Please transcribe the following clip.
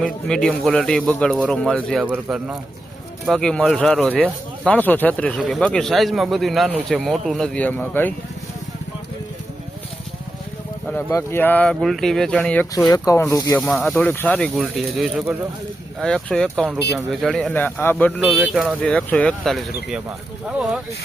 Medium quality બગાડવાળો માલ છે આ પ્રકારનો. બાકી માલ સારો છે, 336 રૂપિયા. બાકી સાઇઝમાં બધું નાનું છે, મોટું નથી આમાં કાંઈ. અને બાકી આ ગુલટી વેચાણી 151 રૂપિયામાં. આ થોડીક સારી ગુલટી છે, જોઈ શકો છો. આ 151 રૂપિયામાં વેચાણી અને આ બદલો વેચાણો છે 141 રૂપિયામાં.